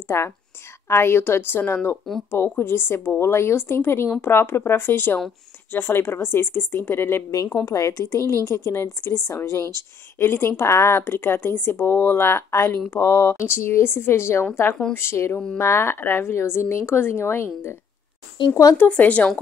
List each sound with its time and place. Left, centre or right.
0.1 s a woman's voice: left
7.6 s a woman's voice: left
18.4 s speech: left
18.8 s a woman's voice: centre